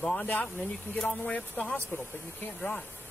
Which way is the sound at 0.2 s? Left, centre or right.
Left.